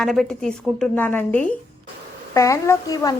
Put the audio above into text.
నానబెట్టి తీసుకుంటున్నానండి. ప్యాన్లోకి 1